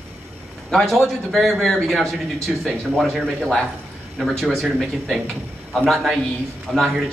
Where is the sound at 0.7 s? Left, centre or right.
Centre.